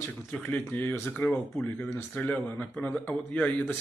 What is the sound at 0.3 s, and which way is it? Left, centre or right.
Speech, centre.